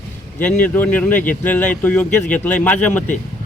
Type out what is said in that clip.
ज्यांनी जो निर्णय घेतलेला आहे तो योग्यच घेतला आहे माझ्या मते.